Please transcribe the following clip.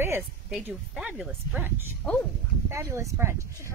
Is. They do fabulous brunch. Oh, fabulous brunch.